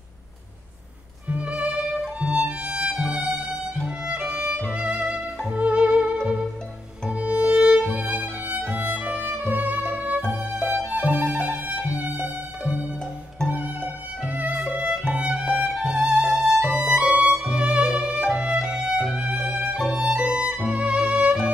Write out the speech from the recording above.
(no speech)